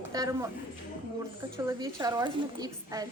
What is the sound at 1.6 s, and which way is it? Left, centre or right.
A woman's voice, centre.